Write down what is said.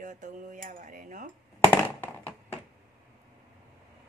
တော့သုံးလို့ရပါတယ်နော်။